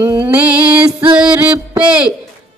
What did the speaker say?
तुमने सर पे।